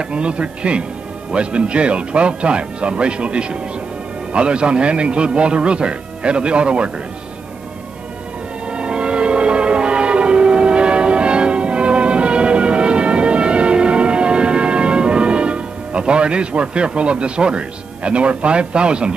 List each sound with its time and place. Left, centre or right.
0.0 s a man's voice: right
8.6 s change ringing: right